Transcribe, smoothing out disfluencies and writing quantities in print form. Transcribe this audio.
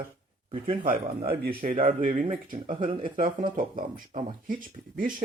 Bütün hayvanlar bir şeyler duyabilmek için ahırın etrafına toplanmış ama hiçbiri bir şey